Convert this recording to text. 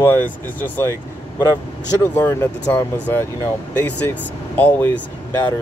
It's just like, what I should have learned at the time was that, you know, basics always matter.